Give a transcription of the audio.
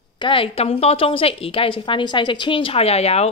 梗係咁多中式，而家要食翻啲西式，川菜又有。